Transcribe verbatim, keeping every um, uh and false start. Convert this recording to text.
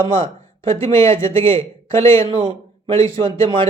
ತಮ್ಮ ಪ್ರತಿಭೆಯ ಜತೆಗೆ ಕಲೆಯನ್ನು ಮೆಳಗಿಸುವಂತೆ ಮಾಡಿ.